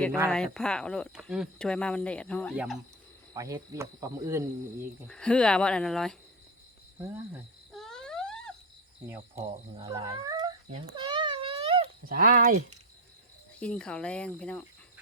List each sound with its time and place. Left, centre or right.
0.0 s speech: centre
3.3 s speech: centre
5.0 s speech: centre
7.7 s a sound: centre
9.0 s speech: centre
9.5 s a sound: centre
12.1 s speech: right
13.6 s speech: centre